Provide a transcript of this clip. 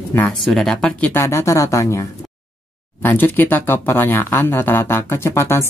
Nah, sudah dapat kita data-datanya. Lanjut kita ke pertanyaan rata-rata kecepatan.